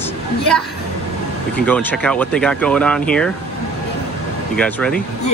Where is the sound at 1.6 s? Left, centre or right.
Centre.